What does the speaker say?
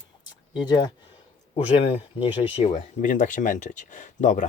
Idzie. Użyjemy mniejszej siły. Nie będziemy tak się męczyć. Dobra.